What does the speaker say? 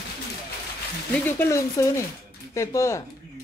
นี่ you ก็ลืมซื้อนี่ paper.